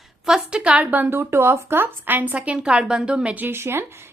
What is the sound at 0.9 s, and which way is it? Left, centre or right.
Speech, right.